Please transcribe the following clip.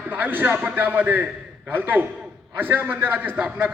आयुष्य आपण त्यामध्ये घालतो, अशा मंदिराची स्थापना.